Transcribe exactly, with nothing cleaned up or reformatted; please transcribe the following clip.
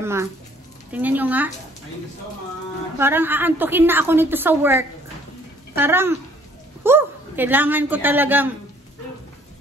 Ma. Tingnan nyo nga. Parang aantukin na ako nito sa work. Parang, whew, kailangan ko talagang.